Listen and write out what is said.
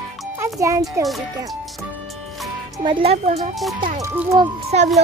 आप जानते होंगे क्या मतलब वहाँ पे टाइम वो सब लोग।